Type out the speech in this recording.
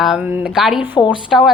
গাড়ির ফোর্সটাও।